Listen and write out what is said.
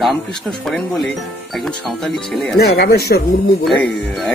রামকৃষ্ণ সরেন বলে একজন সাঁওতালি ছেলে আছে। না, রামেশ্বর মুর্মু বলে।